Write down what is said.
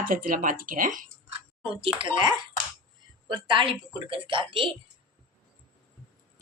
பாத்திரத்தில் மாற்றிக்கிறேன். ஊற்றிருக்கேங்க ஒரு தாளிப்பு கொடுக்கறதுக்காண்டி.